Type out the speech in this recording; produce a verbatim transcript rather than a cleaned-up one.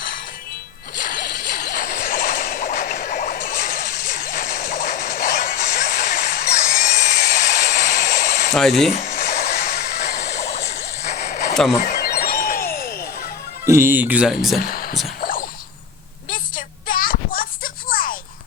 Haydi. Tamam. İyi iyi, güzel güzel güzel. Mister Bat wants to play.